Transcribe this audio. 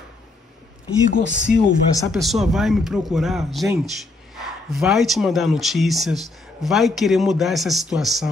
Igor Silva, essa pessoa vai me procurar? Gente, vai te mandar notícias, vai querer mudar essa situação.